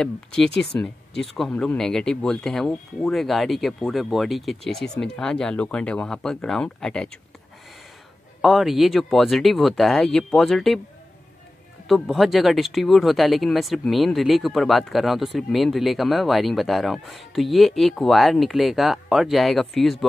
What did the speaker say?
Chassis में, जिसको हम लोग नेगेटिव बोलते हैं, वो पूरे गाड़ी के पूरे बॉडी के चेचिस में जहाँ जहाँ लोखंड है वहाँ पर ग्राउंड अटैच होता है। और ये जो पॉजिटिव होता है, ये पॉजिटिव तो बहुत जगह डिस्ट्रीब्यूट होता है, लेकिन मैं सिर्फ मेन रिले के ऊपर बात कर रहा हूँ, तो सिर्फ मेन रिले का मैं वायरिंग बता रहा हूँ। तो ये एक वायर निकलेगा और जाएगा फ्यूज़।